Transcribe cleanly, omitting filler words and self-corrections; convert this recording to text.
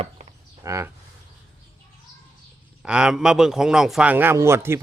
มาเบิ่งของน้องฟ้างามงวดที่